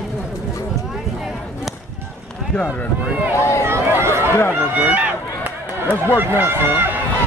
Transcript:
Get out of there, Gray. Get out of there, Gray. Let's work now, son.